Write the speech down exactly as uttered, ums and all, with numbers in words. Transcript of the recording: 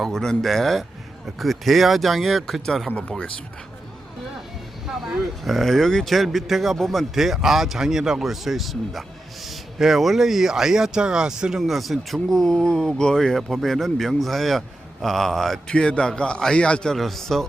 그런데 그 대야장의 글자를 한번 보겠습니다. 에, 여기 제일 밑에 가 보면 대아장이라고 써 있습니다. 예, 원래 이 아야자가 쓰는 것은 중국어에 보면은 명사의 아, 뒤에다가 아야자를 써.